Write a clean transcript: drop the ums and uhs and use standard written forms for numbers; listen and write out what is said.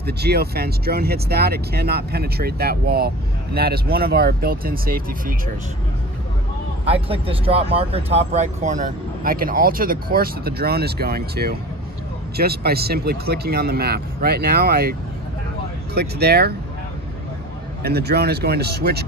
The geofence, drone hits that, it cannot penetrate that wall, and that is one of our built-in safety features. I click this drop marker, top right corner. I can alter the course that the drone is going to just by simply clicking on the map. Right now, I clicked there, and the drone is going to switch.